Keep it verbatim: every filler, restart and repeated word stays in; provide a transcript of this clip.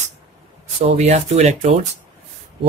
So we have two electrodes.